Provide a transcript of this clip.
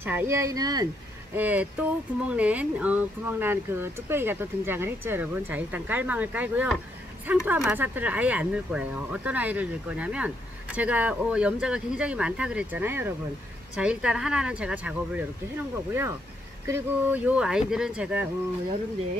자, 이 아이는 또 구멍난 그 뚝배기가 또 등장을 했죠, 여러분. 자, 일단 깔망을 깔고요. 상토와 마사트를 아예 안 넣을 거예요. 어떤 아이를 넣을 거냐면, 제가 염자가 굉장히 많다 그랬잖아요, 여러분. 자, 일단 하나는 제가 작업을 이렇게 해놓은 거고요. 그리고 요 아이들은 제가 여름에.